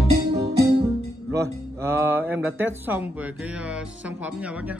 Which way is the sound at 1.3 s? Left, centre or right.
Centre.